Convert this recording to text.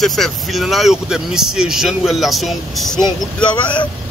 Fè vil nan lari, okontrè, misye jan nou wè l la, se yon wout travayè.